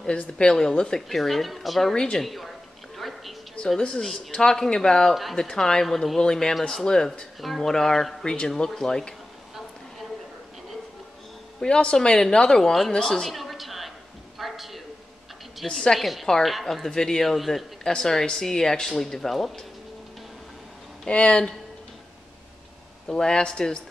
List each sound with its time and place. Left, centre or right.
0.4 s speech: centre
3.0 s music: centre
4.0 s speech: centre
11.6 s a woman's voice: centre
14.4 s a sound: centre
15.6 s speech: centre
16.0 s speech: centre
21.1 s speech: left
23.0 s speech: centre